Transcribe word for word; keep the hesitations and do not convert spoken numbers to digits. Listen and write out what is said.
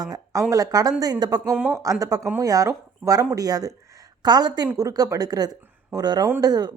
அவங்கள கடந்து இந்த பக்கமும் அந்த பக்கமும் யாரும் வர முடியாது. காலத்தின் குறுக்க படுக்கிறது. ஒரு ரவுண்டு.